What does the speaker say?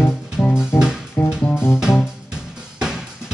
(no speech)